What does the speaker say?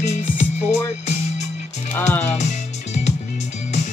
Sports.